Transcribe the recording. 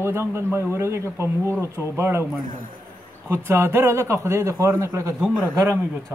ودانګل، ما یې ورغې چې په مورو څوباړه ومنډم، خو څادر هلکه خدای دې خوار نه کړه که دومره ګرم یې جو.